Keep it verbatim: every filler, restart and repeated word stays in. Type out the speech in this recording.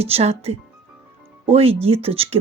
Кричати. Ой, діточки.